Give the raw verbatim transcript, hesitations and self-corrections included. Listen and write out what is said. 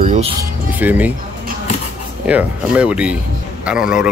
You feel me? Yeah, I met with the, I don't know the